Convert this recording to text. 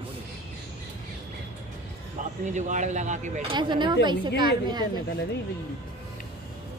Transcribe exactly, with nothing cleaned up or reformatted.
अपनी जुगाड़ लगा के बैठे। ऐसा नहीं हो पैसे कार में आ जाए। निकल रही।